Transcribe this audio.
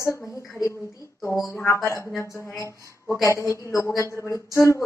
वहीं खड़ी हुई थी। तो यहाँ पर अभिनव जो है वो कहते हैं कि लोगों के अंदर बड़ी चुल।